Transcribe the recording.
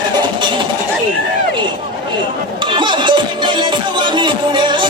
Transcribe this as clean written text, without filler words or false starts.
म्हणतो भेटायला जाऊ आम्ही पुण्यात.